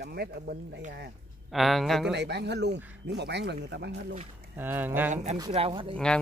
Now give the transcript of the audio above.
Mét ở bên đây à. À, ngang cái này bán hết luôn, nếu mà bán là người ta bán hết luôn. À, ngang anh cứ rao hết đi. Ngang.